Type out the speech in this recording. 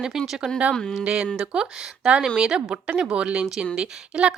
కనిపించకుండా ఉండేందుకు దాని మీద బుట్టని బోర్లించింది. ఇలా.